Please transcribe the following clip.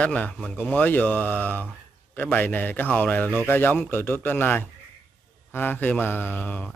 Nè, mình cũng mới vừa cái bầy này, cái hồ này là nuôi cá giống từ trước đến nay ha. Khi mà.